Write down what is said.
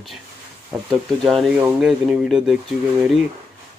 अब तक तो जान ही गए होंगे, इतनी वीडियो देख चुके मेरी।